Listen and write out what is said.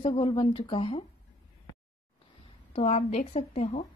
गोल बन चुका है, तो आप देख सकते हो।